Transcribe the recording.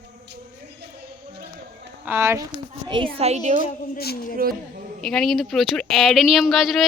আর এই সাইডেও এখানে কিন্তু প্রচুর অ্যাডেনিয়াম গাছ রয়েছে।